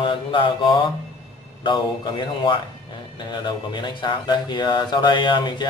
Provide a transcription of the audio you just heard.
Chúng ta có đầu cảm biến hồng ngoại. Đấy, đây là đầu cảm biến ánh sáng. Đây thì sau đây mình sẽ